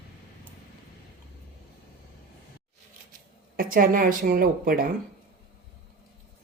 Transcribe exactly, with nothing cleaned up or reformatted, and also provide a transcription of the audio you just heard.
അച്ചാറിന് ആവശ്യമുള്ള ഉപ്പിടാം.